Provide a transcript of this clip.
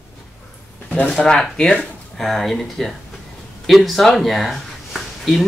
Dan terakhir, nah ini dia. Insole-nya ini.